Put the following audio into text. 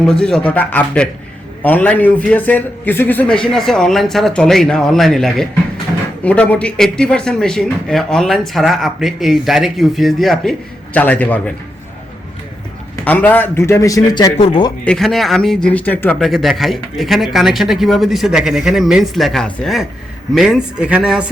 Technology যতটা update, online UPS এর কিছু কিছু মেশিন আছে অনলাইন ছাড়া চলেই না, অনলাইনে লাগে। মোটামুটি 80% মেশিন অনলাইন ছাড়া আপনি এই ডাইরেক্ট ইউপিএস দিয়ে আপনি চালাইতে পারবেন। আমরা দুইটা মেশিনই চেক করব। এখানে আমি জিনিসটা একটু আপনাকে দেখাই। এখানে কানেকশনটা কিভাবে দিছে দেখেন, এখানে মেন্স লেখা আছে, হ্যাঁ, মেন্স এখানে আছে।